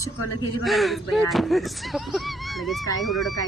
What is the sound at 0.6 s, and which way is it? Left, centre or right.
Speech, centre.